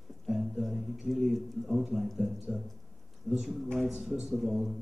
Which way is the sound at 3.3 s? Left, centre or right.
Centre.